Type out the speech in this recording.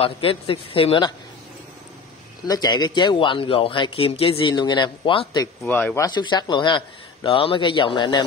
Cái thêm nữa nè, nó chạy cái chế Wango hai kim chế zin luôn nha anh em, quá tuyệt vời, quá xuất sắc luôn ha. Đó, mấy cái dòng này anh em.